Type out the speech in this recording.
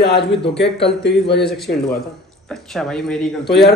आज भी दुख है, कल तेरी वजह से एक्सीडेंट हुआ था। अच्छा भाई मेरी गलती। तो यार।